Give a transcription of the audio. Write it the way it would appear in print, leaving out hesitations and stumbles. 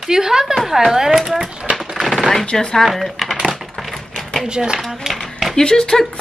Do you have that highlighter brush? I just had it. You just had it? You just took